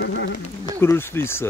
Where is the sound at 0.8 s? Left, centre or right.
Centre.